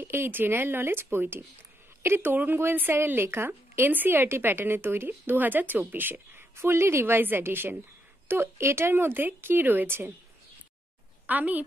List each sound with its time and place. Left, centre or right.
0.0 s a woman's voice: right
6.5 s a woman's voice: right
11.2 s a woman's voice: right